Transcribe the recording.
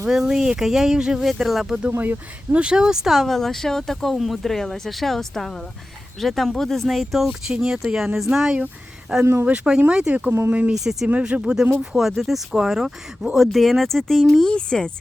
Велика, я її вже видерла, бо думаю, ну ще оставила, ще отако умудрилася, ще оставила. Вже там буде з неї толк чи ні, то я не знаю. Ну, ви ж розумієте, в якому ми місяці? Ми вже будемо входити скоро в 11-й місяць.